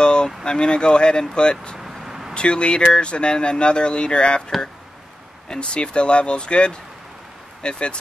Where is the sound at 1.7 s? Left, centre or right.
Centre.